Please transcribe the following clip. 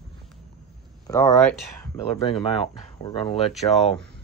But all right, Miller Bingham out. We're gonna let y'all